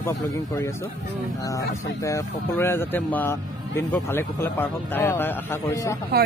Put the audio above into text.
পৰা ব্লগিং কৰি আছো। আচলতে সকলোৰে যাতে দিনবোৰ ভালে কুশলে পাৰ হওক, তাৰে এটা আশা কৰিছো।